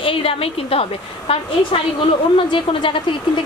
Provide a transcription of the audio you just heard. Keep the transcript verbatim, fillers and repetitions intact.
এই দামেই কিনতে হবে, কারণ এই শাড়িগুলো অন্য যে কোনো জায়গা থেকে কিনতে।